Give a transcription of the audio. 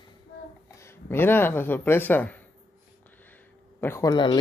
Mira la sorpresa. Trajo la